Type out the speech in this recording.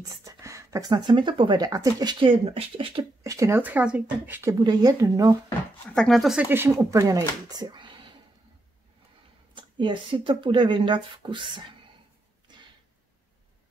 Tak snad se mi to povede. A teď ještě jedno, ještě neodcházejte, ještě bude jedno. A tak na to se těším úplně nejvíc. Jo. Jestli to půjde vyndat v kuse.